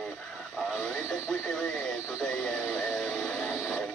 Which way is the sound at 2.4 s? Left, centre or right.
Centre.